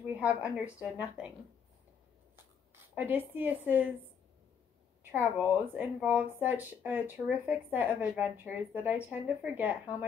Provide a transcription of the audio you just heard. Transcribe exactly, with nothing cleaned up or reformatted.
We have understood nothing. Odysseus's travels involve such a terrific set of adventures that I tend to forget how much.